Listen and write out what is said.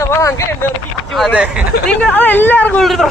അതെ. നിങ്ങൾ അതെല്ലാവർക്കും ഉള്ളൊരു.